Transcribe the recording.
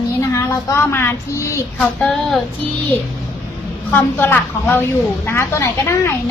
นี้นะคะเราก็มาที่เคาน์เตอร์ที่ คอมตัวหลักของเราอยู่นะคะ ตัวไหนก็ได้